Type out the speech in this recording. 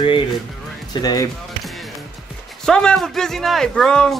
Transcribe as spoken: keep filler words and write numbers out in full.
Created today. So I'm gonna have a busy night, bro.